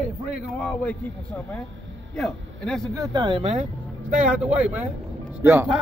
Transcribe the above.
Friend gonna always keep him something, man. Yeah, and that's a good thing, man. Stay out the way, man. Stay